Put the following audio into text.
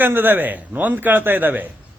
ನೊಂದ್ಕೊಳ್ತಾ ಇದ್ದಾವೆ.